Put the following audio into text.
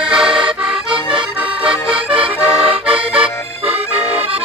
(no speech)